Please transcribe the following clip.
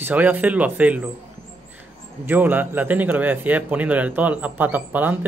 Si sabéis hacerlo, hacedlo. Yo la técnica lo voy a decir es poniéndole todas las patas para adelante.